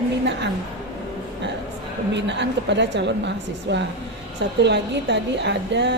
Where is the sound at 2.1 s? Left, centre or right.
Right.